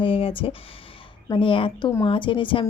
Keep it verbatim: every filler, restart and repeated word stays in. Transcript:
হয়ে গেছে, মানে এত মাছ এনেছে আমি।